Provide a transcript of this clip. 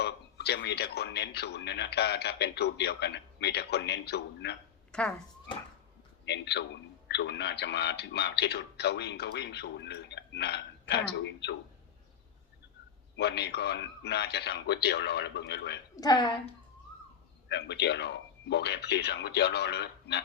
จะมีแต่คนเน้นศูนย์นะ ถ้าเป็นสูตรเดียวกันนะมีแต่คนเน้นศูนย์นะ ค่ะ เน้นศูนย์ศูนย์น่าจะมามากที่สุดถ้าวิ่งก็วิ่งศูนย์เลยนะน่าจะวิ่งศูนย์วันนี้ก็น่าจะสั่งก๋วยเตี๋ยวรอแล้วเบิ่งเลย ค่ะ สั่งก๋วยเตี๋ยวรอ บอก FC สั่งก๋วยเตี๋ยวรอเลยนะ